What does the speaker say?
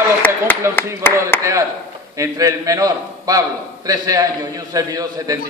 Se cumple un símbolo de teatro entre el menor, Pablo, 13 años, y un servidor, 75.